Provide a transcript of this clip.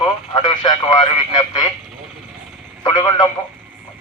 అటవీ శాఖ వారి విజ్ఞప్తి. పులిగుండం.